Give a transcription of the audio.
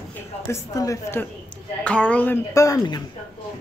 This is the lift at Coral in Birmingham.